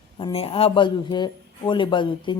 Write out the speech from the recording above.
અને આ બાજુ છે ઓલી બાજુ.